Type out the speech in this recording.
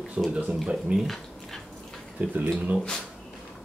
So it doesn't bite me. Take the lymph node.